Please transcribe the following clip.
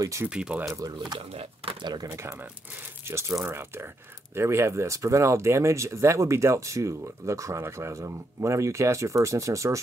Two people that have literally done that, that are going to comment. Just throwing her out there. There we have this. Prevent all damage. That would be dealt to the Chronoclasm. Whenever you cast your first instant or sorcery